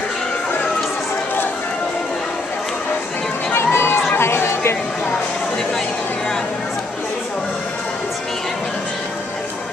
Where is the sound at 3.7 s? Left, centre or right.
Left.